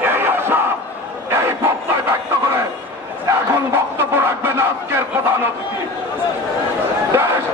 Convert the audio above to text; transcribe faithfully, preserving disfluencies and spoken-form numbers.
এই আশা, এই প্রত্যয় ব্যক্ত করে এখন বক্তব্য রাখবেন আজকের প্রধান অতিথি। দেশ।